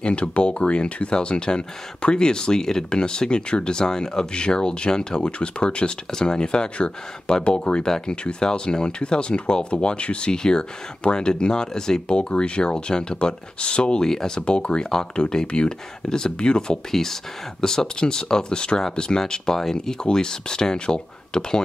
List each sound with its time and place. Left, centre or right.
0.0 s speech: left
1.1 s speech: left
10.3 s speech: left
12.1 s speech: left
14.0 s speech: centre
14.4 s speech: left
16.1 s speech: left
16.9 s speech: centre